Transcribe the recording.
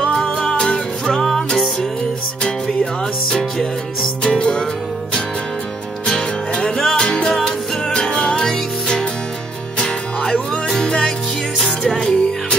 All our promises be us against the world. And another life, I would make you stay.